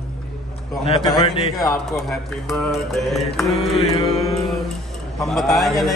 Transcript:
तो हम बताएंगे कि आपको happy birthday to you. हम बताएंगे नहीं।